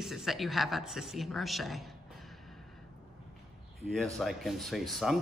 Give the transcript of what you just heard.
That you have at Sissy and Rocher. Yes, I can say some.